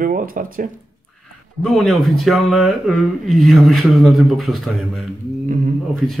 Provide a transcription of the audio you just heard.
Było otwarcie? Było nieoficjalne i ja myślę, że na tym poprzestaniemy. Oficjalnie.